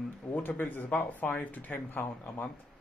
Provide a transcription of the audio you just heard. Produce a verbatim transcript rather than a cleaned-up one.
Water bills is about five to ten pound a month.